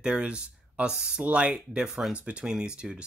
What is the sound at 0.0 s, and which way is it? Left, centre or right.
Speech, centre.